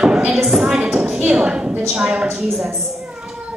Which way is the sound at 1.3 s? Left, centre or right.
Centre.